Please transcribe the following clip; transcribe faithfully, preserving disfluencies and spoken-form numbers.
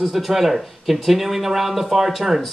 The trailer, continuing around the far turn.